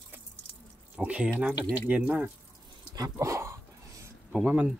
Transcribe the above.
โอเคน้ำแบบนี้เย็นมาก ครับ ผมว่ามัน